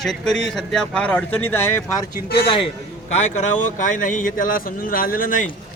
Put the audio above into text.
शेतकरी सध्या फार अडचणीत आहे, फार चिंतेत आहे. काय करावं काय नाही हे त्याला समजून राहिलेलं नाही.